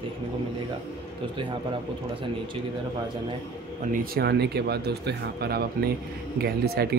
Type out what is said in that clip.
देखने को मिलेगा। दोस्तों यहाँ पर आपको थोड़ा सा नीचे की तरफ आ जाना है और नीचे आने के बाद दोस्तों यहाँ पर आप अपने गैलरी सेटिंग।